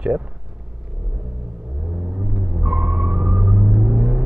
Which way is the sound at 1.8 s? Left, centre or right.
Right.